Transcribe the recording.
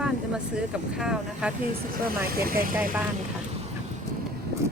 านจะมาซื้อกับข้าวนะคะ ที่ซูเปอร์มาร์เก็ตใกล้ๆบ้านค่ะ